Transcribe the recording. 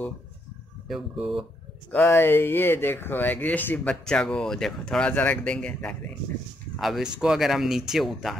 ये देखो एग्रेसिव बच्चा को देखो, थोड़ा सा रख देंगे, रख देंगे। अब इसको अगर हम नीचे उतार।